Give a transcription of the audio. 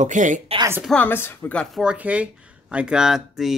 Okay, as promised, we got 4K. I got the